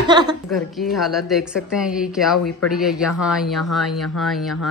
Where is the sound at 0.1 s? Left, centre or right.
Centre.